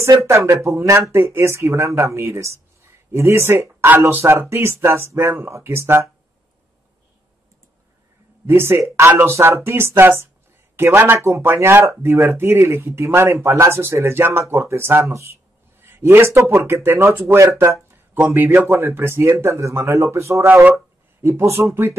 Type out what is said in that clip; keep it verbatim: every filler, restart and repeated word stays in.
Ser tan repugnante es Gibran Ramírez. Y dice, a los artistas, vean, aquí está. Dice, a los artistas que van a acompañar, divertir y legitimar en Palacio se les llama cortesanos. Y esto porque Tenoch Huerta convivió con el presidente Andrés Manuel López Obrador y puso un tuit.